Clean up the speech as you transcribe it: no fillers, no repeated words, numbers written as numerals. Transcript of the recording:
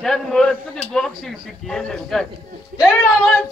त्यामुळे तुम्ही बॉक्सिंग शिकी काय? त्यावेळा.